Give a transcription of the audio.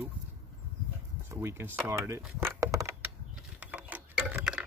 So we can start it.